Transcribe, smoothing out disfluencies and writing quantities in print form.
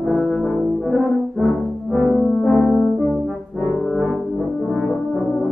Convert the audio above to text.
(no speech)